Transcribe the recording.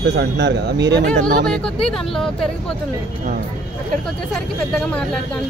అంటున్నారు కదా, మీరేమంటారు? రోజులు పోయే కొద్దీ దానిలో పెరిగిపోతుంది. అక్కడికి వచ్చేసరికి పెద్దగా మాట్లాడుతాను.